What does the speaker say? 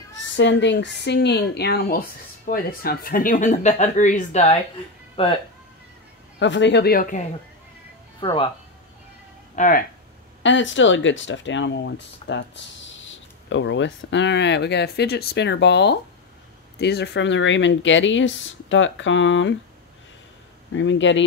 Sending singing animals. Boy, they sound funny when the batteries die, but hopefully he'll be okay for a while. All right. And it's still a good stuffed animal once that's over with. All right, we got a fidget spinner ball. These are from the RaymondGettys.com. Raymond Getty.